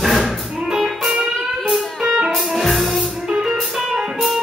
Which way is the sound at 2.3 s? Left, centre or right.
Centre.